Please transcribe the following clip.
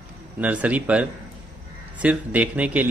Nursery पर सिर्फ देखने के।